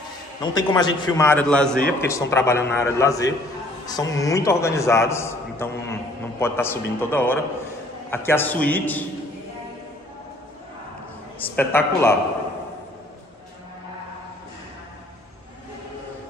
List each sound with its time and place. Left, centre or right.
0.4 s a man's voice: centre
11.3 s a man's voice: centre